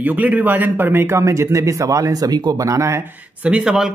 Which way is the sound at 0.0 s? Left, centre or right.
Right.